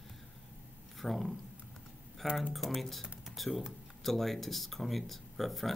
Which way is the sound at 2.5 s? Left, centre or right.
Centre.